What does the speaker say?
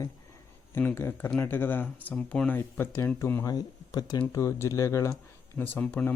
ಇನ್ನು ಕರ್ನಾಟಕದ ಸಂಪೂರ್ಣ 28 ಜಿಲ್ಲೆಗಳ ಇನ್ನು ಸಂಪೂರ್ಣ.